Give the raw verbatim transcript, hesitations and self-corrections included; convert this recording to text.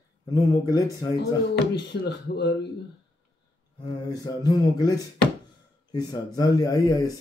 ნუ მოკლედ აი წა ორი ნახევარი. ისა ნუ მოკლედ ისა ძალიან აი ეს.